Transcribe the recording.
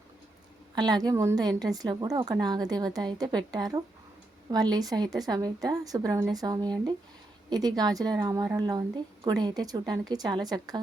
అలాగే ముందు ఎంట్రన్స్లో కూడా ఒక నాగదేవత అయితే పెట్టారు. వల్లి సహిత సమేత సుబ్రహ్మణ్య స్వామి అండి. ఇది గాజుల రామారంలో ఉంది. గుడి అయితే చూడటానికి చాలా చక్కగా.